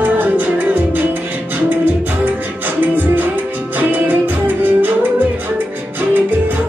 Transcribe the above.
जाएंगे। फूल क्या चीज है तेरे कदमों में हम।